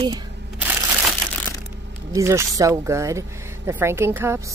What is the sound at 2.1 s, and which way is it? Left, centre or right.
Speech, centre.